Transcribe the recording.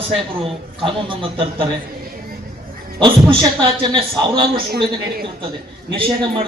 ಸಾಹೇಬರು ಕಾನೂನನ್ನು ತರ್ತಾರೆ. ಅಸ್ಪೃಶ್ಯತಾ ಆಚರಣೆ ಸಾವಿರಾರು ವರ್ಷಗಳಿಂದ ನಡೀತಿರ್ತದೆ, ನಿಷೇಧ.